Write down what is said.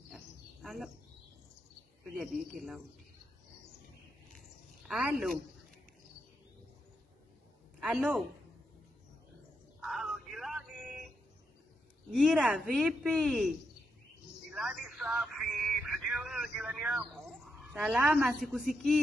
Halo. Ngoja niweke loud. Halo. Halo. Halo jirani. Jira vipi? Jirani safi, sijui wewe jirani yangu. Salama, sikusikii.